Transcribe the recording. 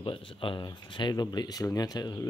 Saya udah beli sealnya, saya.